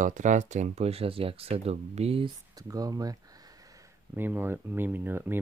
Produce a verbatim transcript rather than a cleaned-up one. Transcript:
زیادتر است. تمپویش از صد و بیست گام. می.